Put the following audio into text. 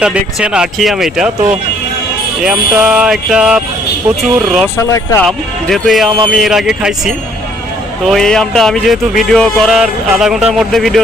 দেখছেন আখি আম এটা। তো এই আমটা একটা প্রচুর রসালো একটা আম, যেহেতু এই আম আমি এর আগে খাইছি। তো এই আমটা আমি যেহেতু ভিডিও করার আধা ঘন্টার মধ্যে ভিডিও।